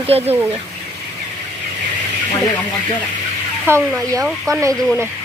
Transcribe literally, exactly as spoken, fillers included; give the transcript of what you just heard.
Kia dù kìa. Ngoài kia có một con chết ạ. Không, nó yếu. Con này dù này.